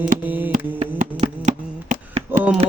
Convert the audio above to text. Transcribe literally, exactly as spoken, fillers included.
ও।